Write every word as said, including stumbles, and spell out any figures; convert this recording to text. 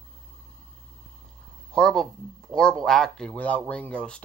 Horrible, horrible acting without Ringo Starr.